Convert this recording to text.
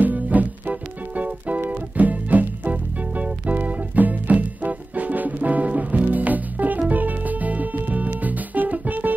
(no speech)